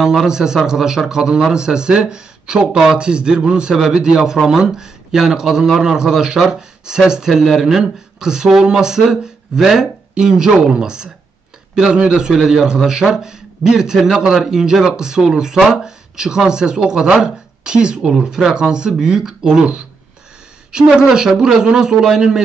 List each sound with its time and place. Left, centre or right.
0.2 s speech: centre
21.1 s speech: centre